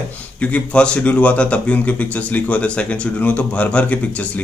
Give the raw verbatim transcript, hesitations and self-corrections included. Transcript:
क्योंकि first schedule हुआ था तब भी उनके पिक्चर्स लीक हुए थे, सेकंड शेड्यूल में तो भर भर के पिक्चर्स लीक।